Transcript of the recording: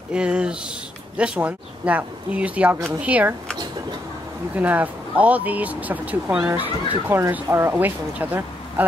Is this one. Now, you use the algorithm here. You can have all these except for two corners. The two corners are away from each other.